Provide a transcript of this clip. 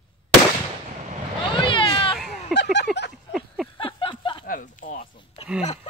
Oh yeah! That is awesome.